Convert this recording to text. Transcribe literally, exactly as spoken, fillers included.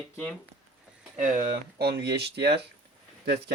Game uh, on V H D R that can.